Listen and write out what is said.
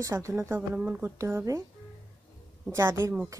সাবধানতা অবলম্বন করতে হবে। যাদের মুখে।